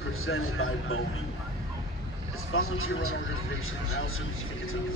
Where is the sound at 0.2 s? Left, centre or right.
Left.